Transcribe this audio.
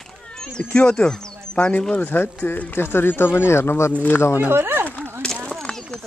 के हो त्यो? पानी पो छ, त्यस्तो रित्तो पनि हेर्नुपर्ने यो जमानामा।